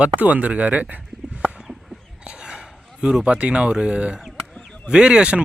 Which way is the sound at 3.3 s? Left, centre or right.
Right.